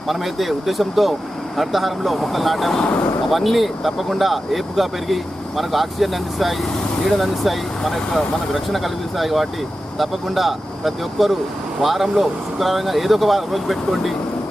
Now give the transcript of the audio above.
మనమైతే ఉద్దేశంతో హరితహారంలో మొక్కలు నాటాము. అవన్నీ తప్పకుండా ఏపుగా పెరిగి మనకు ఆక్సిజన్ అందిస్తాయి, నీడను అందిస్తాయి, మనకు రక్షణ కలిగిస్తాయి. కాబట్టి తప్పకుండా ప్రతి ఒక్కరూ వారంలో శుక్రవారంగా ఏదో ఒక రోజు పెట్టుకోండి.